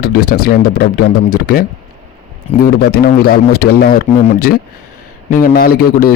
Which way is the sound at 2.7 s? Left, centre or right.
Left.